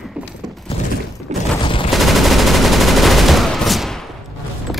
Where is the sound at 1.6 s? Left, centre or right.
Centre.